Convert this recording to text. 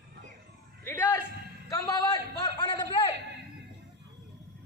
Leaders, come forward for honor the flag.